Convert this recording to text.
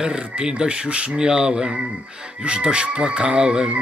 Cierpień dość już miałem, już dość płakałem.